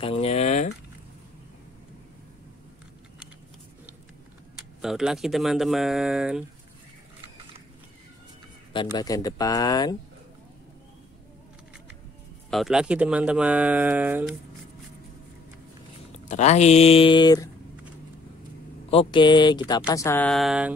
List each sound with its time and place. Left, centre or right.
0.0 s a sound: left
4.8 s speech: centre
8.7 s speech: centre
12.4 s speech: centre
16.1 s speech: left
18.9 s speech: centre